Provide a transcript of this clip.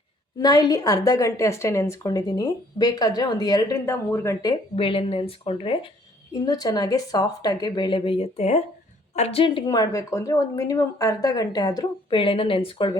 ನಾ ಇಲ್ಲಿ ಅರ್ಧ ಗಂಟೆ ಅಷ್ಟೇ ನೆನೆಸ್ಕೊಂಡಿದ್ದೀನಿ. ಬೇಕಾದರೆ ಒಂದು 2ರಿಂದ 3 ಗಂಟೆ ಬೇಳೆನ ನೆನೆಸ್ಕೊಂಡ್ರೆ ಇನ್ನೂ ಚೆನ್ನಾಗಿ ಸಾಫ್ಟಾಗಿ ಬೇಳೆ ಬೇಯುತ್ತೆ. ಅರ್ಜೆಂಟಿಗೆ ಮಾಡಬೇಕು ಅಂದರೆ ಒಂದು ಮಿನಿಮಮ್ ಅರ್ಧ ಗಂಟೆ ಆದರೂ ಬೇಳೆನ ನೆನೆಸ್ಕೊಳ್ಬೇಕು.